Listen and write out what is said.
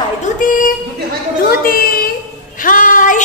Duti, Duti, high.